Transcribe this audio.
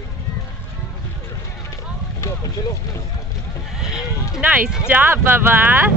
Nice job, Bubba.